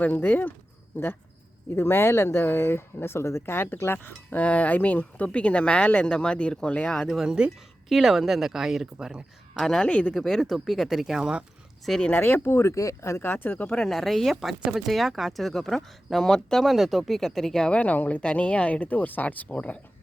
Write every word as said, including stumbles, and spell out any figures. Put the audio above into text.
வந்து இந்த இது மேலே இந்த என்ன சொல்கிறது, கேட்டுக்கெலாம் ஐ மீன் தொப்பிக்கு இந்த மேலே இந்த மாதிரி இருக்கும் இல்லையா, அது வந்து கீழே வந்து அந்த காய் இருக்குது பாருங்கள். அதனால் இதுக்கு பேர் தொப்பி கத்திரிக்காவாம். சரி, நிறைய பூ இருக்குது. அது காய்ச்சதுக்கப்புறம் நிறைய பச்சை பச்சையாக காய்ச்சதுக்கப்புறம் நான் மொத்தமாக அந்த தொப்பி கத்திரிக்காவை நான் உங்களுக்கு தனியாக எடுத்து ஒரு ஷார்ட்ஸ் போடுறேன்.